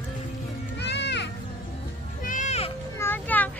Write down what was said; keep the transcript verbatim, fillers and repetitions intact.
แม่ แม่เราอยาก